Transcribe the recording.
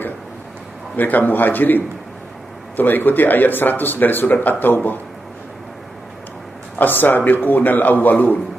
Mereka muhajirin. Tolong ikuti ayat 100 dari surat At-Taubah. As-sabiqunal awwalun.